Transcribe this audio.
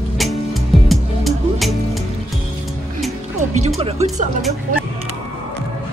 ओ, video कर रहा हूँ साला मैं।